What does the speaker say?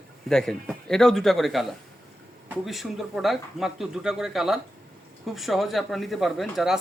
দেখেন, এটাও দুটা করে কালার, খুবই সুন্দর প্রোডাক্ট, মাত্র দুটা করে কালার, খুব সহজে আপনারা নিতে পারবেন। যারা।